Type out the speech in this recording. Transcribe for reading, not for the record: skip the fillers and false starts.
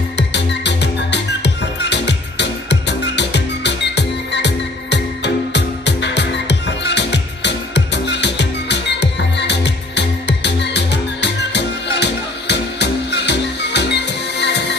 (no speech)